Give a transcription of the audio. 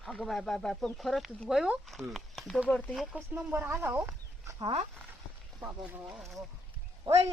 अगं bye bye bye, पण खरंच होय हो. दगड तर एकच नंबर आला हो. हा बाबा बाबा. ओय.